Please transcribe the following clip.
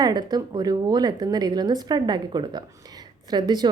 എല്ലായിടത്തും ഒരുപോലെ എത്തുന്ന രീതിയിലൊന്ന് സ്പ്രെഡാക്കി കൊടുക്കുക. ശ്രദ്ധിച്ചു.